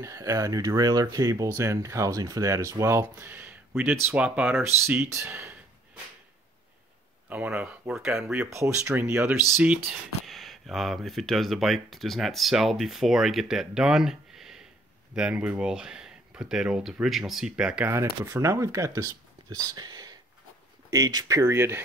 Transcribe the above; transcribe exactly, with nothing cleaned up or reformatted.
Uh, new derailleur cables and housing for that as well. We did swap out our seat. I want to work on reupholstering the other seat. Um, if it does, the bike does not sell before I get that done, then we will put that old original seat back on it. But for now, we've got this, this age period